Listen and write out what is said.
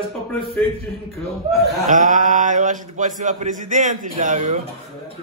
Para prefeito de Rincão. Ah, eu acho que pode ser uma presidente já, viu?